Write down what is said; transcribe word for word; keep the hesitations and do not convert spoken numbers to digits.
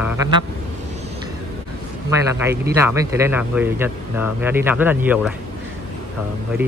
Ngăn nắp. Hôm nay là ngày đi làm ấy, thế nên là người Nhật người ta đi làm rất là nhiều này. Ờ, người đi.